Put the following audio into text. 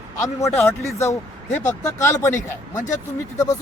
आम्ही मोठ्या हॉटेलीत जाऊ, हे फक्त काल्पनिक आहे. म्हणजे तुम्ही तिथं बसून.